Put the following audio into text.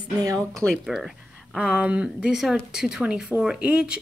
Nail clipper. These are $2.24 each.